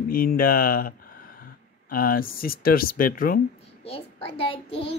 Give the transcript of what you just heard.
In the sister's bedroom? Yes, but I think.